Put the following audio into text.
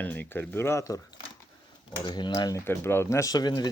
Карбюратор. Оригінальний карбюратор. Не, що він від.